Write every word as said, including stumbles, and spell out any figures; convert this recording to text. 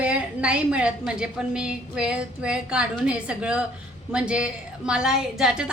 वेळ नाही मिळत म्हणजे, पण मी वेळेत वेळ काढून हे सगळं म्हणजे मला ज्याच्यात.